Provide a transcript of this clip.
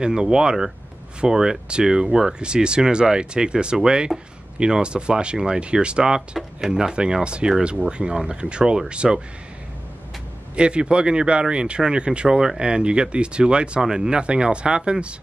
in the water for it to work. You see, as soon as I take this away, you notice the flashing light here stopped and nothing else here is working on the controller. So if you plug in your battery and turn on your controller and you get these two lights on and nothing else happens,